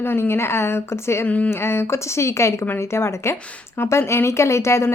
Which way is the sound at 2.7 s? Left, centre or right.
Left.